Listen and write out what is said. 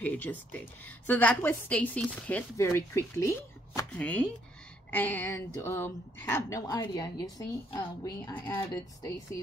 Pages there. So that was Stacey's kit very quickly. Okay. And have no idea, you see, I added Stacey's.